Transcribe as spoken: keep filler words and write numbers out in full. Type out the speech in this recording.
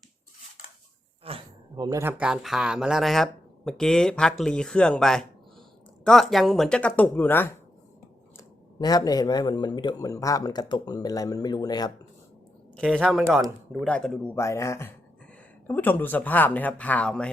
ผมได้ทำการผ่ามาแล้วนะครับ เมื่อกี้พักรีเครื่องไป ก็ยังเหมือนจะกระตุกอยู่นะ นะครับเนี่ยเห็นไหมมันมันวิดีโอมันภาพมันกระตุกมันเป็นอะไรมันไม่รู้นะครับ โอเคช่างมันก่อนดูได้ก็ดูดูไปนะฮะ ท่านผู้ชมดูสภาพนะครับผ่าออกมา